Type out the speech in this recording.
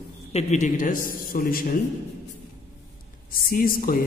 Let me take it as solution. C square.